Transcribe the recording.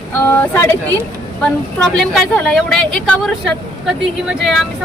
3.5. पण प्रॉब्लेम काय झाला, एवढ्या एका वर्षात कधीही म्हणजे आम्ही.